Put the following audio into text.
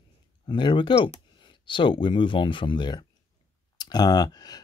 And there we go. So we move on from there.